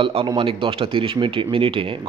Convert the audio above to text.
আনুমানিক 10টা 30 মিনিটে।